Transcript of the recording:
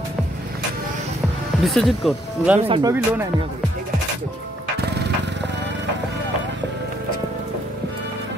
বিশ্বজিৎ ক'ত? ওলালে? লোন নাই।